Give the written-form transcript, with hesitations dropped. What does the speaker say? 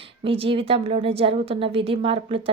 మీ జీవితంలోనే జరుగుతున్న విధి మార్పులు.